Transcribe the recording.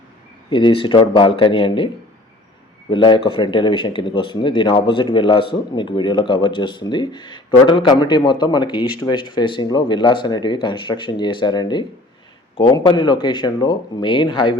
ఇది sit-out balcony అండి. Villa యొక్క ఫ్రంట్ ఎలివేషన్ కిందకి వస్తుంది. దీని ఆపోజిట్ విల్లాస్ మీకు వీడియోలో కవర్ చేస్తుంది. టోటల్ కమ్యూనిటీ మొత్తం మనకి ఈస్ట్ వెస్ట్ ఫేసింగ్లో విల్లాస్ అనేటివి కన్స్ట్రక్షన్ చేశారండి. కొంపల్లి లొకేషన్లో మెయిన్ హైవే.